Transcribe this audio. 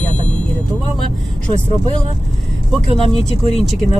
Я там її рятувала, щось робила. Поки вона мені ті корінчики.